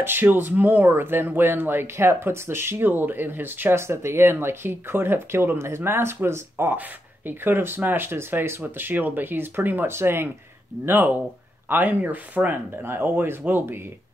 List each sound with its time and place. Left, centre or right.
0.0 s speech: right